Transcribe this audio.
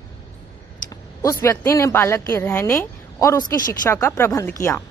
उस व्यक्ति ने बालक के रहने और उसकी शिक्षा का प्रबंध किया।